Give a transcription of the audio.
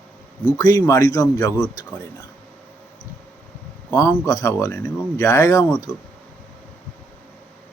মুখেই মারিতম জগৎ করে না, কম কথা বলেন এবং জায়গা মতো।